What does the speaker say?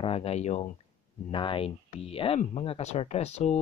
Ngayong 9 p.m. mga kaswerte. So,